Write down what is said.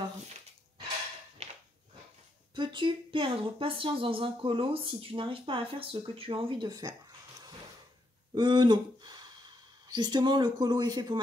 Peux-tu perdre patience dans un colo si tu n'arrives pas à faire ce que tu as envie de faire? Non. Justement, le colo est fait pour